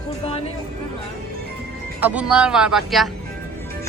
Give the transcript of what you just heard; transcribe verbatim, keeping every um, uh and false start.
Kurdane yok değil mi? Aa, bunlar var bak gel.